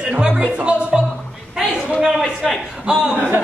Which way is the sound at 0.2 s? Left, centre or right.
Right.